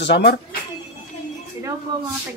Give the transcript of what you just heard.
Samar. Hello po, mga taga